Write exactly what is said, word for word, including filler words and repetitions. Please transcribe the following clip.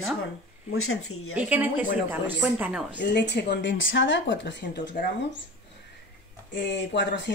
¿No? Son muy sencillas. ¿Y qué necesitamos? Bueno, pues, Cuéntanos. Leche condensada, cuatrocientos gramos, eh, cuatrocientos.